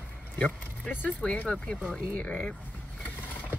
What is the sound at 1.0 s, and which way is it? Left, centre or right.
Speech, left.